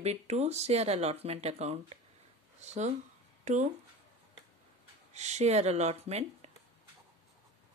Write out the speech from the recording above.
Debit to share allotment account. So to share allotment.